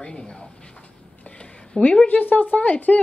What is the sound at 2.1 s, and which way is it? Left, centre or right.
Speech, left.